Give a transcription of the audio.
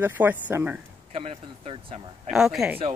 The fourth summer. Coming up in the third summer. Okay. So.